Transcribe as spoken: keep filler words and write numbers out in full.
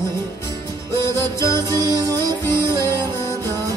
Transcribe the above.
Where the choice is with you and the